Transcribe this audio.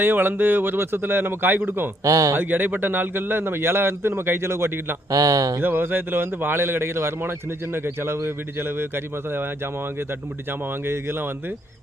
வளர்ந்து ஒரு வருஷத்துல நம்ம காய் கொடுக்கும். அதுக்கு இடைப்பட்ட நாட்கள்ல நம்ம இலை அறுத்து நம்ம கை செலவு காட்டிக்கலாம். இதான் விவசாயத்துல வந்து வாழையில கிடைக்கிற வருமானம். சின்ன சின்ன செலவு, வீட்டு செலவு, கறி மசாலா ஜாமான் வாங்கு, தட்டுமுட்டி ஜாமான் வாங்கு, இதெல்லாம் வந்து.